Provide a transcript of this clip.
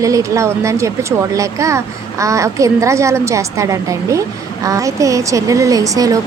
ఇట్లా ఉందని చెప్పి చూడలేక ఒక ఇంద్రజాలం చేస్తాడంటండి. అయితే చెల్లెలు లెగిసేలోపు.